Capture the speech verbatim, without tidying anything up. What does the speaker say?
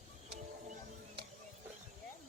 দিয়ে দিয়ে দিয়ে।